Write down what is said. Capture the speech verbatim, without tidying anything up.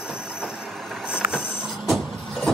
(no speech)